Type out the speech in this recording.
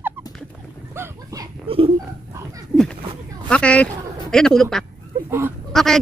Okay. Ayan, nahulog pa. Okay.